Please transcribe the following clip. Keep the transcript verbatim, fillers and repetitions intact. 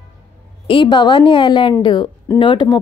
ఈ భవానీ ఐలాండ్ నూట.